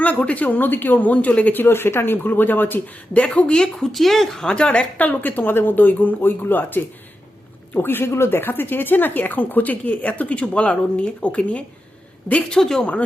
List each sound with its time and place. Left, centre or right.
0.0 s a woman's voice: left
1.6 s speech: left
3.5 s a woman's voice: centre